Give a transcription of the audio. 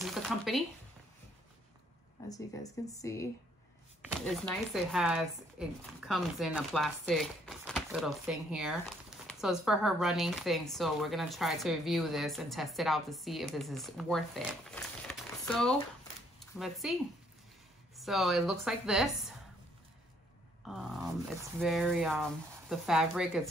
This is the company. As you guys can see, it's nice. It comes in a plastic little thing here. So it's for her running thing. So we're gonna try to review this and test it out to see if this is worth it. So let's see. So it looks like this. It's very, the fabric is